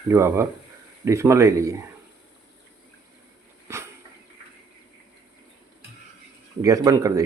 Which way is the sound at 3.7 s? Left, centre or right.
Centre.